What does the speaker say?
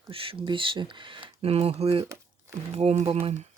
Щоб більше не могли бомбами.